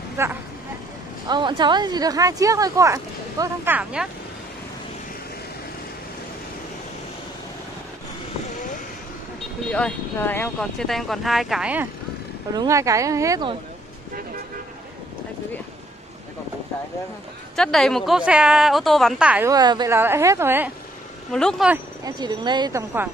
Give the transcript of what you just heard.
Dạ. Bọn cháu chỉ được hai chiếc thôi cô ạ. Cô thông cảm nhá. Quý vị ơi, giờ em còn trên tay em còn hai cái à. Còn đúng hai cái hết rồi. Đây quý vị. Chất đầy một cốp xe ô tô bán tải luôn rồi, vậy là đã hết rồi ấy. Một lúc thôi, em chỉ đứng đây tầm khoảng.